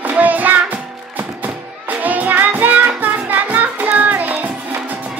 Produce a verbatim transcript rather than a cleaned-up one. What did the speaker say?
Vuela. Ella ve a todas las flores.